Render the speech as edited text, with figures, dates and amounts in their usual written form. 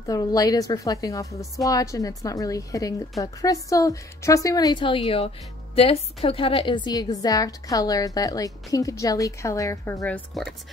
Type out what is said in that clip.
The light is reflecting off of the swatch and it's not really hitting the crystal. Trust me when I tell you, this Coquetta is the exact color, that like pink jelly color for rose quartz.